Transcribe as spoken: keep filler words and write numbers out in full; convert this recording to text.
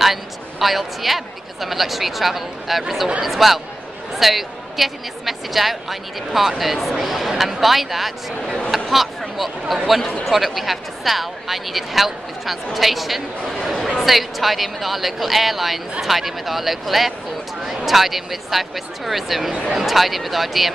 And I L T M, because I'm a luxury travel uh, resort as well. So getting this message out, I needed partners. And by that, apart from what a wonderful product we have to sell, I needed help with transportation. So tied in with our local airlines, tied in with our local airport, tied in with Southwest Tourism, and tied in with our D M